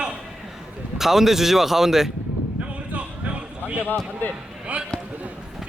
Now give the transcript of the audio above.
가운데 주지 마, 가운데. 반대 봐, 반대.